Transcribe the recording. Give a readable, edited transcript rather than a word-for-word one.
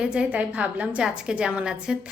যায়, তাই ভাবলাম যে আজকে যেমন আছে।